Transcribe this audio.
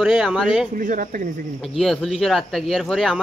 পরে আমারে পুলিশের হাত থেকে নিছে কি? জি, পুলিশের হাত থাকি। এরপরে আমার।